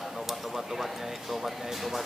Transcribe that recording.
Tobat, tobat, tobat, Nyai, tobat, Nyai, tobat.